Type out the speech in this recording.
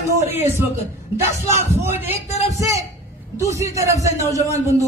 हो रही है इस वक्त। 10 लाख फौज एक तरफ से, दूसरी तरफ से नौजवान बंदूक।